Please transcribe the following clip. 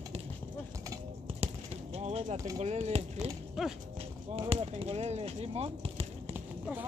¿Cómo ves la tengolele? ¿Sí? ¿Cómo ves la tengolele, Simón?